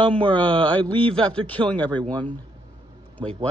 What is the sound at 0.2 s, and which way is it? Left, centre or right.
Speech, right.